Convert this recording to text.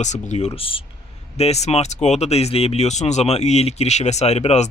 Buluyoruz. D Smart Go'da da izleyebiliyorsunuz ama üyelik girişi vesaire biraz